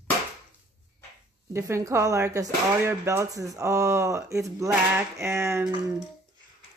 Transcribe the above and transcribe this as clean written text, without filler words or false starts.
Different color because all your belts is all, it's black and.